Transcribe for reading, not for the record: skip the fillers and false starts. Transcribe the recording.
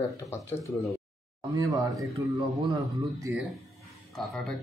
একটা পাত্রে তুলে নেব। আমি এবার একটু লবণ আর হলুদ দিয়ে কাঁকড়াটা।